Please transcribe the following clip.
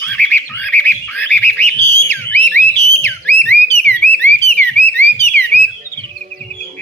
(no speech)